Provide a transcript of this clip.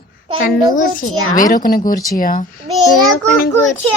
తన్ను గూర్చియా, వేరొకని గూర్చియా, వేరొకని గూర్చి.